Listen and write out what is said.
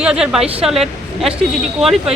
2022 সালের STGT qualify.